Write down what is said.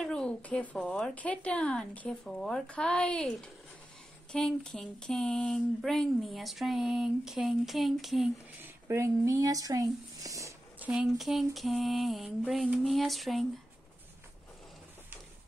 K for kitten, K for kite. King, king, king, bring me a string. King, king, king, bring me a string. King, king, king, bring me a string.